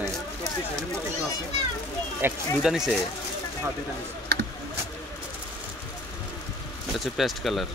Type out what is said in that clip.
এক দুটা নিচে, হ্যাঁ দুইটা নিচে। এটা হচ্ছে পেস্ট কালার।